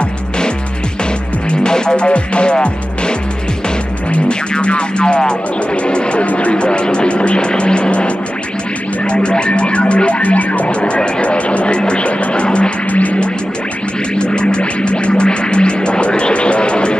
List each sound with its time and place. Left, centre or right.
1.5 s music: left
2.0 s music: left
4.3 s music: left
6.2 s speech: left
6.5 s music: left
7.3 s vehicle: left
9.0 s music: left
10.8 s music: left
12.9 s music: left
14.1 s music: left